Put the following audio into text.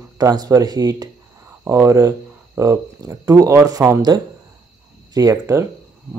transfer heat or to or from the reactor.